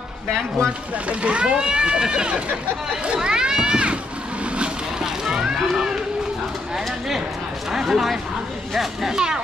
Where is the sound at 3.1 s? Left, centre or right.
Centre.